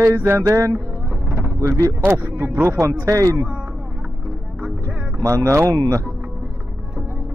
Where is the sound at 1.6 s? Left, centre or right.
Right.